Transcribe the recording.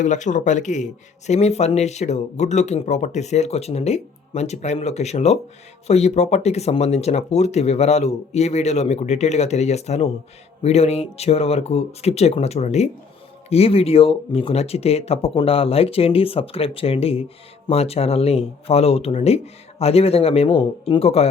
4 లక్షల రూపాయలకి semi furnished good looking property సేల్కి వచ్చిందండి, మంచి ప్రైమ్ లొకేషన్లో. సో ఈ ప్రాపర్టీకి సంబంధించిన పూర్తి వివరాలు ఈ వీడియోలో మీకు డీటెయిల్గా తెలియజేస్తాను. వీడియోని చివరి వరకు స్కిప్ చేయకుండా చూడండి. ఈ వీడియో మీకు నచ్చితే తప్పకుండా లైక్ చేయండి, సబ్స్క్రైబ్ చేయండి, మా ఛానల్ని ఫాలో అవుతుండండి. అదేవిధంగా మేము ఇంకొక